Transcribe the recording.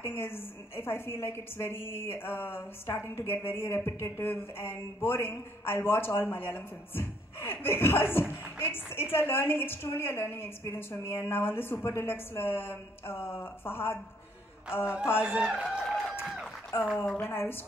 Is if I feel like it's very starting to get very repetitive and boring, I'll watch all Malayalam films because it's truly a learning experience for me. And now on the Super Deluxe, Fahad Fazil, when I was